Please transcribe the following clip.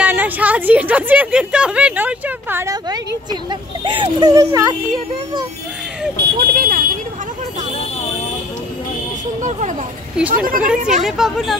না সাজিয়ে টাজিয়ে দিতে হবে না, ওসব বাড়াবাড়ি ছিল, সাজিয়ে দেবো। উঠবে না, তুমি একটু ভালো করে দাও, সুন্দর করে দাও। কৃষ্ণনগরে ছেলে পাবো না।